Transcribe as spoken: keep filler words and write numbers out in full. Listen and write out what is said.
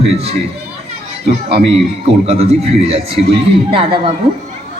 হয়েছে, তো আমি কলকাতাতেই ফিরে যাচ্ছি, বুঝলি? দাদা বাবু।